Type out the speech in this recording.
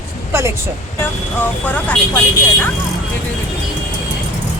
Collection. फरक आहे, quality आहे ना वेगळी वेगळी.